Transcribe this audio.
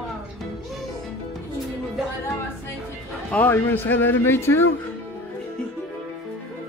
Oh, you want to say hello to me too?